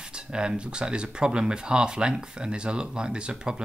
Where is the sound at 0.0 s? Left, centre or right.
Centre.